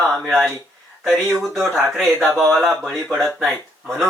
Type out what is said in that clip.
मिळाली तरी उद्धव ठाकरे दबावाला बळी पडत नाहीत. म्हणून.